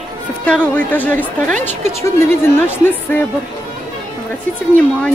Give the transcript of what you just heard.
Со второго этажа ресторанчика чудно виден наш Несебр. Обратите внимание.